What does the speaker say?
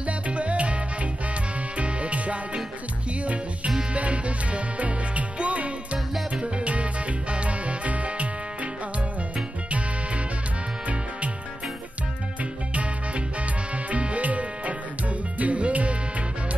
Leopard, or trying to kill the sheep and the shepherds, wolves and leopards. Alright, alright. Beware of the wolf, beware.